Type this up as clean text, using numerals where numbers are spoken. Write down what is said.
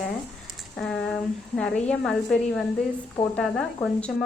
நிறைய மல்பெரி வந்து போட்டால் தான் கொஞ்சமாக.